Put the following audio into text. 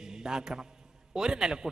ഉണ്ടാക്കണം. ഒരു നിലക്കും.